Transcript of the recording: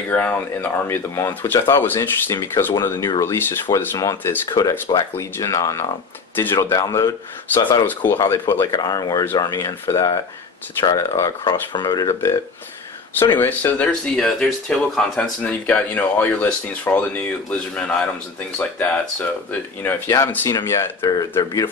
Ground in the Army of the Month, which I thought was interesting because one of the new releases for this month is Codex Black Legion on digital download. So I thought it was cool how they put like an Iron Warriors army in for that to try to cross promote it a bit. So anyway, so there's the table contents, and then you've got, you know, all your listings for all the new Lizardmen items and things like that. So, you know, if you haven't seen them yet, they're beautiful.